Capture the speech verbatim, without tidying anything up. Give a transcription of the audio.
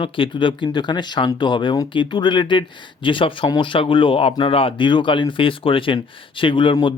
কেতুদেব কিন্তু এখানে শান্ত হবে এবং কেতু রিলেটেড যেসব সমস্যাগুলো আপনারা দীর্ঘকালীন ফেস করেছেন সেগুলোর মধ্যে।